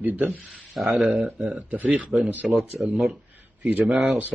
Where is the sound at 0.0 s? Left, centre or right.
Right.